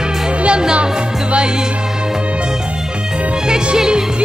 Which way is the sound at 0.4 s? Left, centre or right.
Right.